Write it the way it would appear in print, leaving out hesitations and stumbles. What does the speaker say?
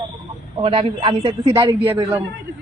ওখানে আমি চাইতেছি ডাইরেক্ট বিয়ে করলাম।